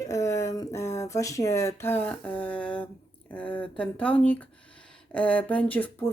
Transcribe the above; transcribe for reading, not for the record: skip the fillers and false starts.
Właśnie ten tonik będzie wpływał.